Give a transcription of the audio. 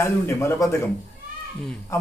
ఉండే మలబద్ధకం. ఆ.